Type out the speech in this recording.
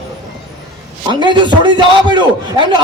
અંગ્રેજો છોડી જવા પડ્યું એમને.